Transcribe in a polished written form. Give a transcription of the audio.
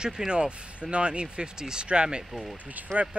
Stripping off the 1950s Stramit board, which for